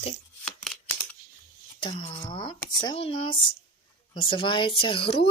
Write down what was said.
Так, це у нас називається.